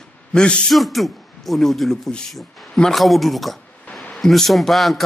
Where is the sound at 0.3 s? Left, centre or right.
Centre.